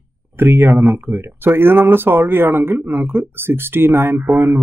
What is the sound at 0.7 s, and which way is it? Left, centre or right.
Speech, right.